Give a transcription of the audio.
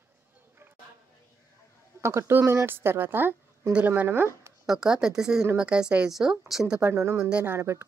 ఒక 2 మినిట్స్ తర్వాత ఇందులో మనము ఒక పెద్ద సైజు నిమ్మకాయ సైజు చింతపండును ముందే నానబెట్టుకు.